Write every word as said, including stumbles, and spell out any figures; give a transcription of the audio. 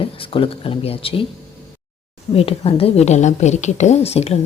ஸ்கூலுக்கு கிளம்பியாச்சு. வீட்டுக்கு வந்து வீடெல்லாம் பெருக்கிட்டு சிங்கில்.